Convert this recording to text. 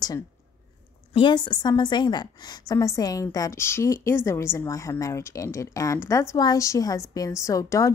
Yes, some are saying that. Some are saying that she is the reason why her marriage ended, and that's why she has been so dodgy.